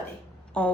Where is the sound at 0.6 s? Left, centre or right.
Centre.